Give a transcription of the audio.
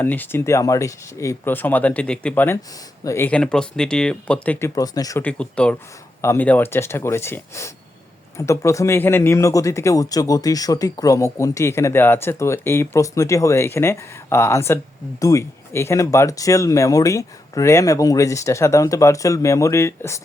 নিশ্চিন্তে আমার এই সমাধানটি দেখতে পারেন। এখানে প্রত্যেকটি প্রশ্নের সঠিক উত্তর আমি দেওয়ার চেষ্টা করেছি। তো প্রথমে এখানে নিম্ন গতি থেকে উচ্চ গতির সঠিক ক্রম কোনটি এখানে দেওয়া আছে। তো এই প্রশ্নটি হবে এখানে আনসার 2। এখানে virtual memory, RAM এবং রেজিস্টার। সাধারণত ভার্চুয়াল মেমোরির